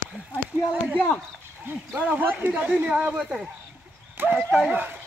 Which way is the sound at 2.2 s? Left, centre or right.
Right.